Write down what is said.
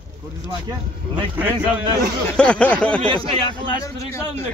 Ko'rdingizmi aka? Bunday kiring, bu yerga yaqinlashib turing.